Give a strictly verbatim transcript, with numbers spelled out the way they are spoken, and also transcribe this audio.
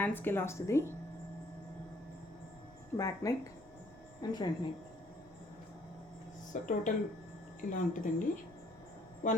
హ్యాండ్స్కి ఇలా వస్తుంది, back neck and front neck. So total ఇలా ఉంటుందండి. వన్.